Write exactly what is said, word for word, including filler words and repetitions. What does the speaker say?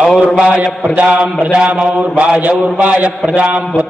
और्वाय प्रजां प्रजामौर्वायौर्वाय प्रजां।